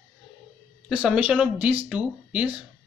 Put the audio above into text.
The summation of these two is